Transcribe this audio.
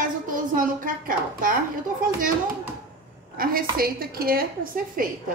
Mas eu tô usando o cacau, tá? Eu tô fazendo a receita que é pra ser feita.